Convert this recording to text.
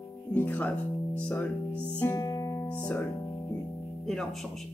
Mi grave, Sol, Si, Sol, Mi. Et là, on change.